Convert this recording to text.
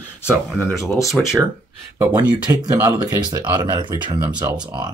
So, and then there's a little switch here, but when you take them out of the case, they automatically turn themselves on.